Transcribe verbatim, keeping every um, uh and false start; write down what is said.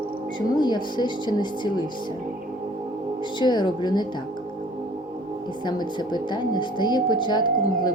Чому я все ще не зцілився? Що я роблю не так? І саме це питання стає початком глибокого.